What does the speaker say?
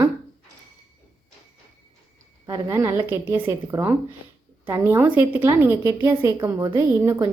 பாருங்கள், நல்லா கெட்டியாக சேர்த்துக்கிறோம். தண்ணியாகவும் சேர்த்துக்கலாம். நீங்கள் கெட்டியாக சேர்க்கும் போது இன்னும் கொஞ்சம்.